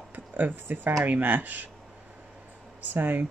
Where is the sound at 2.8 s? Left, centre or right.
Right.